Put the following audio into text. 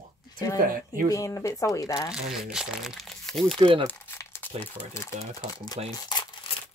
To be fair, he was being a bit salty there. I'm a bit salty. He was good in a playthrough I did though, I can't complain.